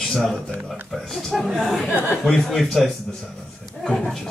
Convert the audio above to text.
Salad they like best. We've tasted the salad. They're gorgeous.